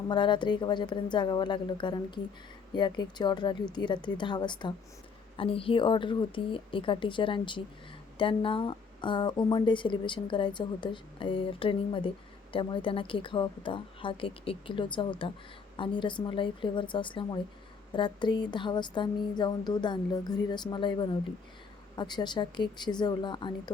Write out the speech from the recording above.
मला रात्री 1 वाजेपर्यंत जागावं लागलं, कारण की या केकची ऑर्डर आली होती रात्री 10 वाजता आणि ही ऑर्डर होती एका टीचरांची. त्यांना woman day celebration करायचं होतं ट्रेनिंगमध्ये, त्यामुळे त्यांना केक हवा होता. हा केक 1 किलोचा होता आणि रसमलाई फ्लेवरचा असल्यामुळे रात्री 10 वाजता मी जाऊन दूध आणलं, घरी रसमलाई बनवली, अक्षरशः केक शिजवला आणि तो.